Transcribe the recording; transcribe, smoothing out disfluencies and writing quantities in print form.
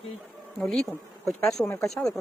Ну, літом, хоч першого ми вкачали.